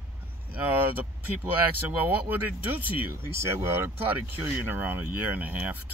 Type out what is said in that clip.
The people asked him, well, what would it do to you? He said, well, it'd probably kill you in around a year and a half,